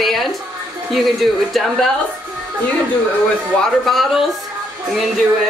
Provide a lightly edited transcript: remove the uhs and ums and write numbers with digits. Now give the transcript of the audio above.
Band. You can do it with dumbbells. You can do it with water bottles. You can do it.